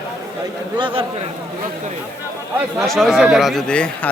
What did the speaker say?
আমরা যদি।